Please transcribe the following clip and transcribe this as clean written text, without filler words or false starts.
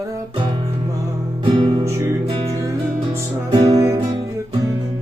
Bakma, çünkü sana hep yakınım.